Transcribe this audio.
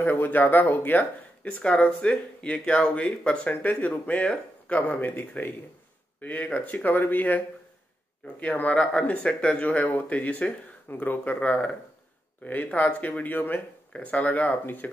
है वो ज़्यादा हो गया, इस कारण से ये क्या हो गई, परसेंटेज के रूप में यह कम हमें दिख रही है। तो ये एक अच्छी खबर भी है क्योंकि हमारा अन्य सेक्टर जो है वो तेज़ी से ग्रो कर रहा है। तो यही था आज के वीडियो में, कैसा लगा आप नीचे।